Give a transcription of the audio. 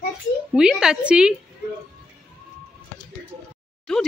Oui tati.